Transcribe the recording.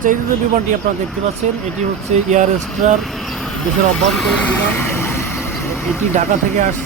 এই যে বিমানটি আপনারা দেখতে পাচ্ছেন, এটি হচ্ছে এয়ার স্টার, দেশের অভ্যন্তরীণ বিমান। এটি ঢাকা থেকে আসছে।